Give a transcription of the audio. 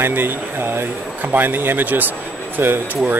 Combine the images to where